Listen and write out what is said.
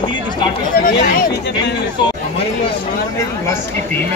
हमारे पास 200 प्लस की टीम है।